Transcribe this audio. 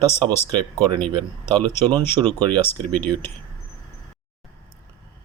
Subscribe করে নেবেন। তাহলে চলুন শুরু করি আজকের ভিডিওটি।